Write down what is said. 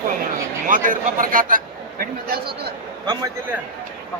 35 ರೂಪಾಯಿ ಪರ್ಕಾತ. ಕಡಿಮೆ. ಕಮ್ಮಿ ಐತಿಲ್ಲ.